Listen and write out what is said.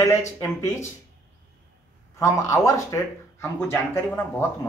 MLAs, MPs from our state, हमको जानकारी होना बहुत।